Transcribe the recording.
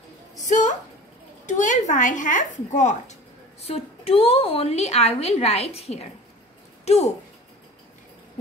So 12 I have got. So 2 only I will write here. 2.